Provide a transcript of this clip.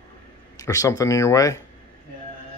There's something in your way? Yeah.